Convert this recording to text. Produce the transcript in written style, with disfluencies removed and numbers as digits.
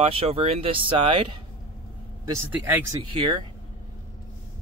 Wash over in this side. This is the exit here.